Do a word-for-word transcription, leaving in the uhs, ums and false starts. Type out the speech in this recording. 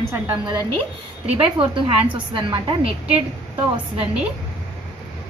అంటాం కదండి, three by fourth hands వస్తుంది అనమాట. నెట్టెడ్తో వస్తుందండి.